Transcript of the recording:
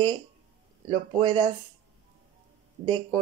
Lo puedas decorar.